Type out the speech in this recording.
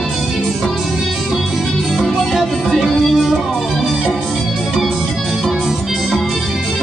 For everything wrong.